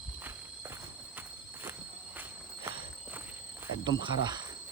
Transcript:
Ekdom khara.